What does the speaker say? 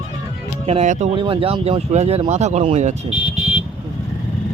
কেন এত পরিমাণ জাম, যেমন সুরাজ ভাইয়ের মাথা গরম হয়ে যাচ্ছে।